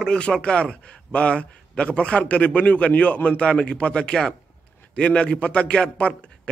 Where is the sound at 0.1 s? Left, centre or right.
Centre.